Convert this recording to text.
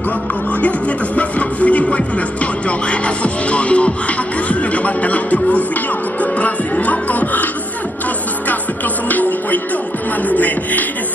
Goqo yasinceda sibafika kufika ikwekwe nesichotho eso singqongqo akhahlule ngabadala kuthiwa khuzinyoko kubrazi ncoko sexosa sikase xosa umbongo yintombi kamalume.